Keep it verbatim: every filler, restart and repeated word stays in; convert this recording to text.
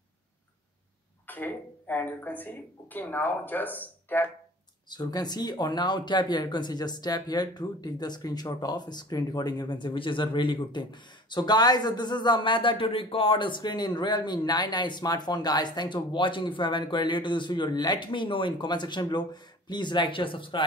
Okay, and you can see, okay, now just tap. So you can see, or now tap here, you can see just tap here to take the screenshot of screen recording, you can see, which is a really good thing. So guys, this is the method to record a screen in Realme nine i smartphone, guys. Thanks for watching. If you have any query related to this video, let me know in comment section below. Please like, share, subscribe.